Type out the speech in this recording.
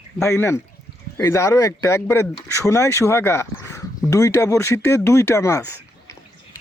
ভাই নেন, এই যে আরও একটা, একবারে সোনায় সুহাগা, দুইটা বড়শিতে দুইটা মাছ।